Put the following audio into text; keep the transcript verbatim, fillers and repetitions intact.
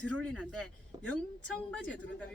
들올리는데 영청바지가 들어온다.